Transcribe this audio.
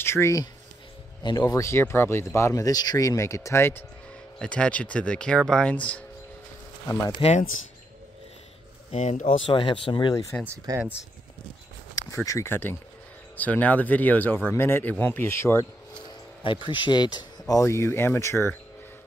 Tree, and over here probably the bottom of this tree, and make it tight. Attach it to the carabines on my pants. And also I have some really fancy pants for tree cutting. So now the video is over a minute. It won't be as short. I appreciate all you amateur